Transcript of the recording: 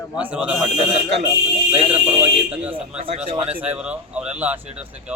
ಆಶೀರ್ವಾದ ಮಾಡಿದ್ದಾರೆ. ರೈತರ ಪರವಾಗಿ ಇರ್ತಕ್ಕಂಥ ಸನ್ಮಾನ್ಯ ಶ್ರೀನಿವಾಸ ಮಾನೆ ಸಾಹೇಬರು ಅವರೆಲ್ಲ ಆಶೆ ಈಡೇರಿಸಲಿಕ್ಕೆ.